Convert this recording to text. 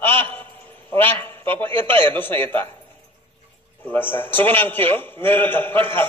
वाह। तपाईँ यता हेर्नुहोस् न, यता। ल सर। शुभ नाम के हो? मेरो झक्कड थापा।